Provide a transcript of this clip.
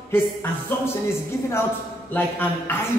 His assumption is giving out like an